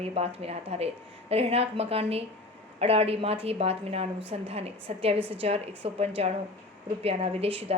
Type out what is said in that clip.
બાતમીના આધારે રહેણાંક મકાનની અડાડીમાંથી બાતમીના અનુસંધાને 27,195 રૂપિયાના વિદેશી.